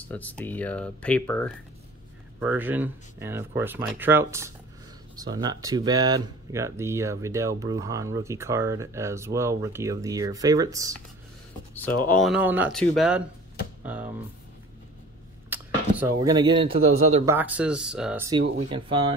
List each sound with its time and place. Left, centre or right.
0.0 s speech: centre
2.4 s speech: centre
11.7 s speech: centre
15.5 s a sound: centre
17.3 s speech: centre
18.6 s speech: centre